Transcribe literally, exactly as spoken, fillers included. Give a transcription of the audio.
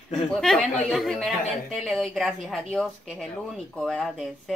Pues bueno, yo primeramente le doy gracias a Dios, que es el único, ¿verdad? De ser.